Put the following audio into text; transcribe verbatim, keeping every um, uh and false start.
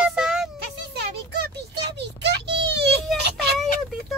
Kasi sabi ko, pika, pika eh. Tayo dito.